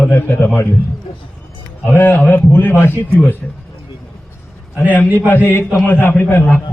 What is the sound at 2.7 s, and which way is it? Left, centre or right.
Speech, left.